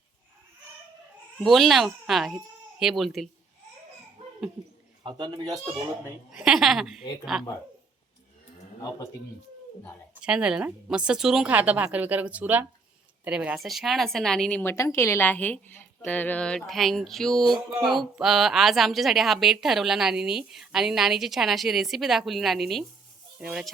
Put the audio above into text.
बोल ना. हां, हे बोलतील. खाताना मी जास्त बोलत नाही. एक नंबर, अप्रतिम झालाय. छान झालं ना? मस्त चुरून खा आता, भाकर विकर चुरा. तर हे बघा, असं छान असं नानीने मटण केलेलं आहे. तर thank you खूप. आज आमच्यासाठी हा बेत ठरवला नानीनी आणि नानीची छान अशी रेसिपी दाखवली नानीनी. एवढा.